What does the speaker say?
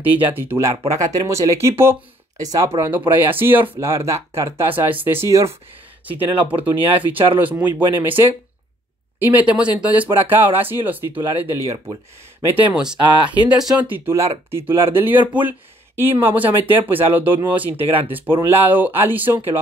Plantilla titular. Por acá tenemos el equipo. Estaba probando por ahí a Seedorf. La verdad, cartaza este Seedorf. Si tienen la oportunidad de ficharlo, es muy buen MC. Y metemos entonces por acá, ahora sí, los titulares de Liverpool. Metemos a Henderson, titular de Liverpool. Y vamos a meter pues a los dos nuevos integrantes. Por un lado, Alisson, que lo